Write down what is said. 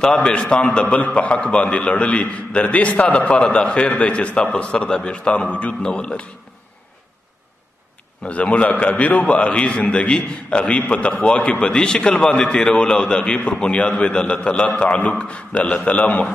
ستا ویښتان د بل په حق باندې لړلي، در دې ستا دپاره دا خیر دی چې ستا پر سر دا ویښتان وجود نه ولري. نو زموږ اکابرو به هغې زندګي هغې په تقوا کې په دې شکل باندې تېروله او د هغې پر بنیاد به د الله تعالی تعلق، د الله تعالی.